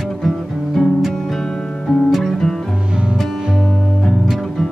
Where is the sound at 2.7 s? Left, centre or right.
Right.